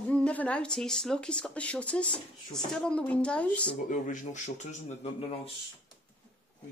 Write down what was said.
Never noticed. Look, it's got the shutters still on the windows. Still got the original shutters and the nice.